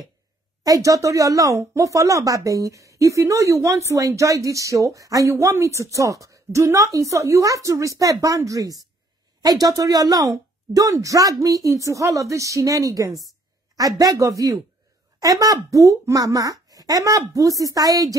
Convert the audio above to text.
Ẹ jọ̀ọ́, torí Ọlọ́run, mo fọlọ́run bá bẹ̀ yín. If you know you want to enjoy this show and you want me to talk, do not insult. You have to respect boundaries. Ẹ jọ̀ọ́, torí Ọlọ́run, don't drag me into all of these shenanigans. I beg of you. Ẹ má bú màmá, ẹ má bú Sister AJ.